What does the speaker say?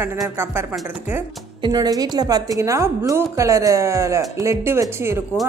Container compare பண்ணுறதுக்கு. என்னோடய வீட்டில் பார்த்தீங்கன்னா ப்ளூ கலர் லெட்டு வச்சு இருக்கும்.